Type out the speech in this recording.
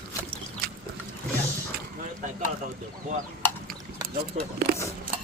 Tay koj rau cov quab.